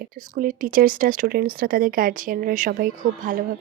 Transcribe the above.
তো স্কুলের টিচার্সরা, স্টুডেন্টসরা, তাদের গার্জিয়ানরা সবাই খুব ভালোভাবে।